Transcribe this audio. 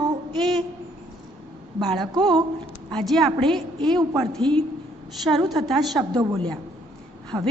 એ. બાળકો, આજે આપણે એ ઉપરથી શરૂ થતા શબ્દો બોલ્યા. હવે.